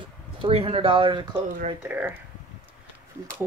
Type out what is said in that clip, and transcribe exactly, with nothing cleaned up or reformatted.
three hundred dollars of clothes right there. From